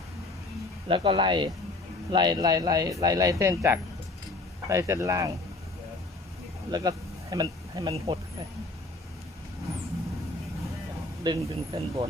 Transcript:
แล้วก็ไล่ ไล่ไล่ไล่ไล่ไล่เส้นจาก ไล่เส้นล่าง แล้วก็ให้มันหดไป ดึงเส้นบน